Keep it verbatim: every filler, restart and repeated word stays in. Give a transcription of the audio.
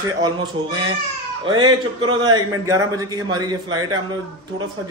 Almost हो गए हैं। ओए चुप करो जरा एक मिनट। ग्यारह बजे की हमारी ये फ्लाइट है, हम लोग थोड़ा सा।